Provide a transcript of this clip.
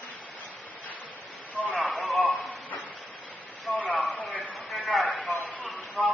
到了报告，到了各位空间站首次。